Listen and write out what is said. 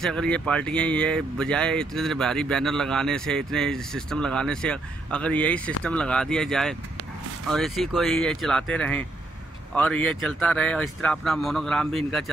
अगर ये पार्टियां ये बजाय इतने इतने भारी बैनर लगाने से, इतने सिस्टम लगाने से, अगर यही सिस्टम लगा दिया जाए और इसी को ही ये चलाते रहें और ये चलता रहे और इस तरह अपना मोनोग्राम भी इनका।